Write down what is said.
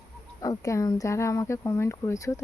যারা আমাকে কমেন্ট করেছ।